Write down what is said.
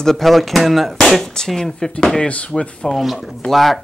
The Pelican 1550 case with foam black.